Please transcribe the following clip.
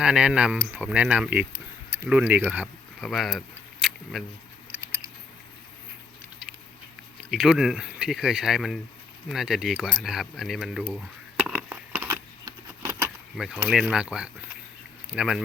ถ้าแนะนำผมแนะนำอีกรุ่นดีกว่าครับ เพราะว่า มัน อีกรุ่นที่เคยใช้มันน่าจะดีกว่านะครับ อันนี้มันดู เหมือนของเล่นมากกว่า แล้วมัน